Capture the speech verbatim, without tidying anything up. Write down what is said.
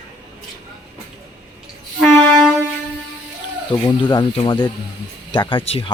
তো বন্ধুরা, আমি তোমাদের দেখাচ্ছি।